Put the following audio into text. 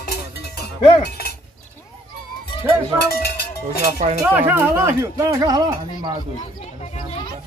Chega! Chega, hoje a faina tá lá, Gil, tá já lá. Animado hoje.